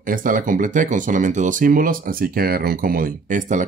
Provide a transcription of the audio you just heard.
Esta la completé con solamente dos símbolos, así que agarré un comodín. Esta la